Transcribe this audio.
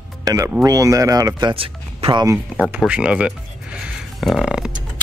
End up ruling that out if that's a problem or portion of it.